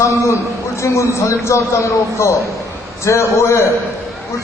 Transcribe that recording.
3군 울진군 산림조합장으로부터 제5회.